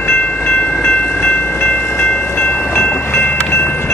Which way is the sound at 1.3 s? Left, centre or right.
Left.